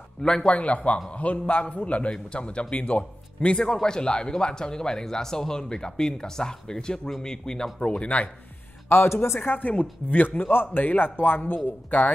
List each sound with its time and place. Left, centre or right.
0.5 s a man's voice: left; by 7.7 s centre
7.8 s a man's voice: left
8.8 s a man's voice: left
9.4 s speech: left